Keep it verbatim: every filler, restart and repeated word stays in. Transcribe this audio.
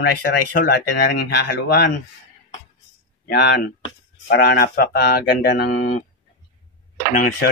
Rice rice hull, atin na rin hahaluan. Yan. Para napakaganda ng ng.